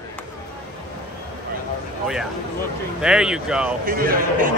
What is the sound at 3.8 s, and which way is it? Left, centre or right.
Speech, right.